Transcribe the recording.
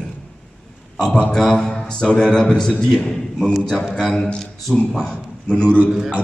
Apakah saudara bersedia mengucapkan sumpah menurut